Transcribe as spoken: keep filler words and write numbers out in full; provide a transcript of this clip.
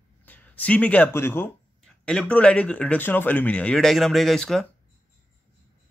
सी में क्या है आपको देखो, electrolytic reduction of alumina, ये डायग्राम रहेगा इसका।